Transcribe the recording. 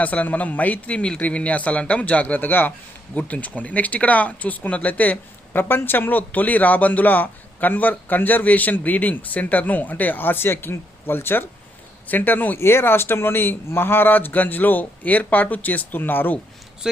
విన్యాసాలను మనం మైత్రి మిలిటరీ విన్యాసాలు అంటాం, జాగ్రత్తగా గుర్తుంచుకోండి. నెక్స్ట్ ఇక్కడ చూసుకున్నట్లయితే ప్రపంచంలో తొలి రాబందుల కన్జర్వేషన్ బ్రీడింగ్ సెంటర్ను అంటే Asia king vulture సెంటర్ను ఏ రాష్ట్రంలోని మహారాజ్గంజ్లో ఏర్పాటు చేస్తున్నారు? సో